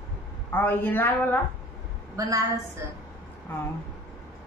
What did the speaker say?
और ये लाल वाला? बनारस। हाँ।